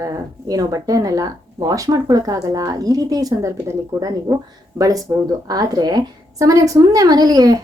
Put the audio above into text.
ಏನೋ ಬಟ್ಟೆಯನ್ನೆಲ್ಲ ವಾಶ್ ಮಾಡ್ಕೊಳ್ಳೋಕ್ಕಾಗಲ್ಲ, ಈ ರೀತಿ ಸಂದರ್ಭದಲ್ಲಿ ಕೂಡ ನೀವು ಬಳಸ್ಬೋದು. ಆದರೆ ಸಾಮಾನ್ಯವಾಗಿ ಸುಮ್ಮನೆ ಮನೇಲಿ.